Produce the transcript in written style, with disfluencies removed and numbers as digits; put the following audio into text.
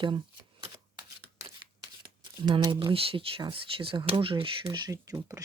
На найближчий час? Чи загрожує щось життю? Про